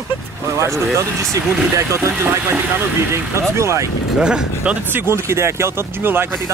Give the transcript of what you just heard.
Eu acho que o tanto de segundo que der aqui é o tanto de like vai ter que dar no vídeo, hein? Tantos mil likes. Tanto de segundo que der aqui é o tanto de mil likes vai ter que dar.